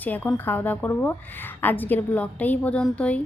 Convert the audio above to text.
এখন খাওয়া দাওয়া করবো। আজকের ব্লগটা এই পর্যন্তই।